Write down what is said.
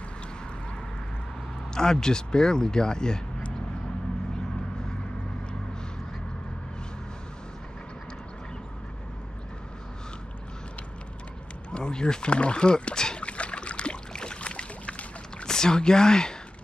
I've just barely got you. Oh, you're foul hooked. Silly guy.